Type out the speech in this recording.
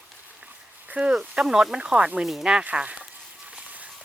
คือกำหนดมันคลอดมื้อนี้นะค่ะ